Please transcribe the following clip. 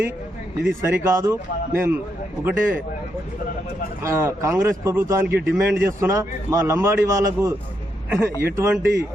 ఇది సరికాదు. మేము ఒకటే కాంగ్రెస్ ప్రభుత్వానికి డిమాండ్ చేస్తున్నా, మా లంబాడి వాళ్ళకు ఎటువంటి